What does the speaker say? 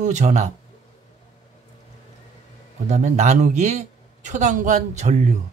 전압, 그 다음에 나누기 초단관 전류.